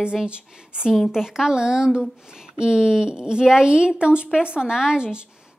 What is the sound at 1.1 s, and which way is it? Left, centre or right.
A woman's voice, centre.